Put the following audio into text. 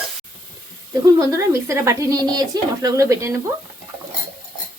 দেখুন বন্ধুরা, মিক্সারে বাটি নিয়ে নিয়েছি, মশলাগুলো বেটে নেব।